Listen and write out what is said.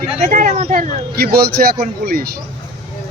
এটাই আমাদের। কি বলছে এখন পুলিশ?